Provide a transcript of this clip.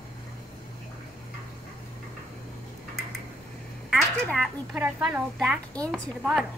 After that, we put our funnel back into the bottle.